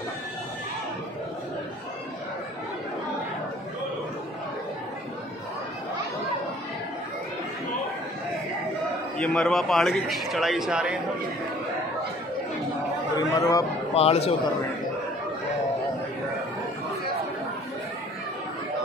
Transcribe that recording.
ये मरवा पहाड़ की चढ़ाई से आ रहे हैं सब और ये मरवा पहाड़ से उतर रहे हैं।